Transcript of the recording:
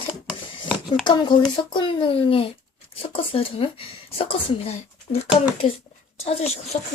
물감은 거기 섞은 중에 섞었어요. 저는 섞었습니다. 물감을 이렇게 짜주시고 섞은.